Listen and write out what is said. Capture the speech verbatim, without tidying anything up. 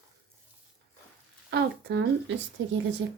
Alttan üste gelecek.